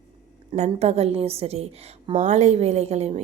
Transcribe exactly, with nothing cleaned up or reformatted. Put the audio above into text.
நண்பகல்லையும் சரி, மாலை வேளைகளையும்.